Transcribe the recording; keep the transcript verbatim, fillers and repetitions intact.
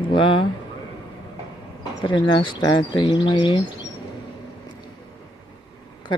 Пре наштата има и.